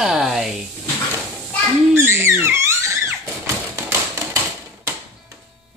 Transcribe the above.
Hi.